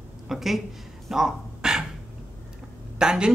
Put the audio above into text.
Okay, now tangential.